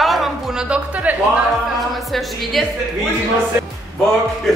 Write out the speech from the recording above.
Hvala vam puno, doktore, i nadam se da ćemo se još vidjeti. Vidimo se. Bok.